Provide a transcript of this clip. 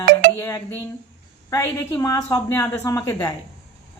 দিয়ে একদিন প্রায় দেখি মা স্বপ্নে আদেশ আমাকে দেয়।